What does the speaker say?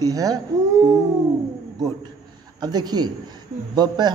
है ऊ। गुड। अब देखिए ब पे।